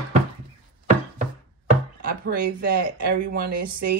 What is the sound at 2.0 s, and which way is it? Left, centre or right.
Speech, right.